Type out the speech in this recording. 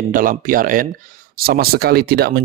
Dalam PRN sama sekali tidak.